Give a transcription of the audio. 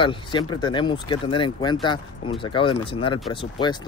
Siempre tenemos que tener en cuenta, como les acabo de mencionar, el presupuesto.